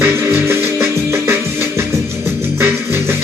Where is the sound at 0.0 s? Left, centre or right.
Right.